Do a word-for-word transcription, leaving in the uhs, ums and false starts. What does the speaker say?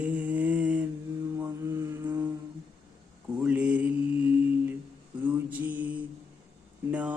തേൻ വന്നു കുളിരിൽ രുചി.